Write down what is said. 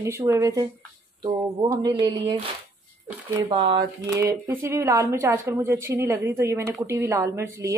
Finish हुए हुए थे तो वो हमने ले लिए। उसके बाद ये पिसी हुई लाल मिर्च आजकल मुझे अच्छी नहीं लग रही, तो ये मैंने कुटी हुई लाल मिर्च ली।